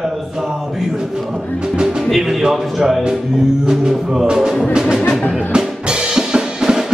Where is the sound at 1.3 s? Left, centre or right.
Centre.